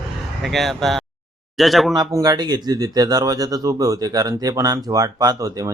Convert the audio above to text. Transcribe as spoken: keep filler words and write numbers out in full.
ते काय आता ज्याच्याकडून आपण गाडी घेतली होती त्या दरवाजातच उभे होते, कारण ते पण आमची वाट पाहत होते.